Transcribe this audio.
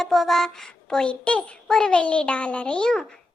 போவா. போயிட்டு ஒரு வெள்ளி டாலரையும்.